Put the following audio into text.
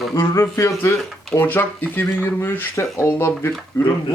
Ürünün fiyatı Ocak 2023'te alınan bir ürün bu.